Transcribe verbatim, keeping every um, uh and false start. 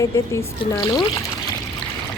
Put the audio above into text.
అయితే తీసుకున్నాను.